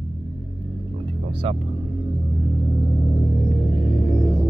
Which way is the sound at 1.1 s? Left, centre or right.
Right.